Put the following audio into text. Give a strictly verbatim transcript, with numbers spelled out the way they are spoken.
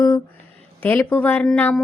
తెలుపు వర్ణము.